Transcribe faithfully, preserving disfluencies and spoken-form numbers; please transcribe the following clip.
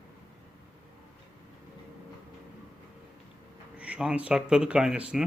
Şu an sakladık aynasını.